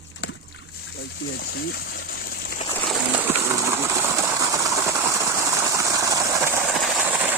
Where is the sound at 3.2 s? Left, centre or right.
Centre.